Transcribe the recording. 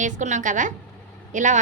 వేసుకున్నాం కదా, ఇలా.